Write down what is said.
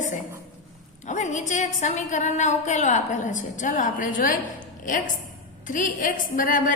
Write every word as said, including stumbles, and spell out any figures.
હવે નીચે એક સમીકરણના ઉકેલો આપેલા છે. ચાલો આપણે જોઈ. X three x બરાબર.